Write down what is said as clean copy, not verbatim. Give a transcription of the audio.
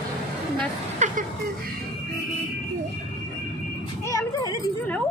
এই আমি তো হেরে দিছো না।